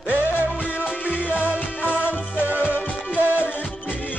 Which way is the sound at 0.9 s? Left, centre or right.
Left.